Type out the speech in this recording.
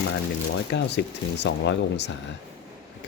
มาณ 190-200 องศา